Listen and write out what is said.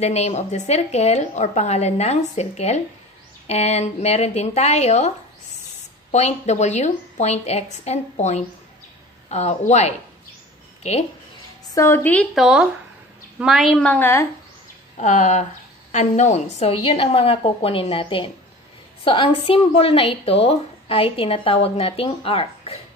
The name of the circle or pangalan ng circle. And meron din tayo point W, point X, and point Y. Okay? So, dito, may mga unknown. So, yun ang mga kukunin natin. So, ang symbol na ito ay tinatawag nating arc.